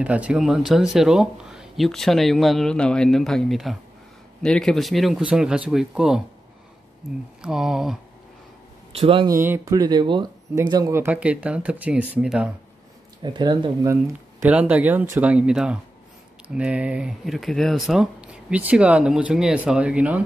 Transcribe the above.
지금은 전세로 6천에 6만원으로 나와 있는 방입니다. 네, 이렇게 보시면 이런 구성을 가지고 있고, 주방이 분리되고 냉장고가 밖에 있다는 특징이 있습니다. 베란다 공간, 베란다 겸 주방입니다. 네, 이렇게 되어서 위치가 너무 중요해서 여기는.